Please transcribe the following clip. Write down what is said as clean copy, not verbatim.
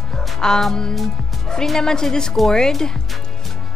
Free naman si Discord.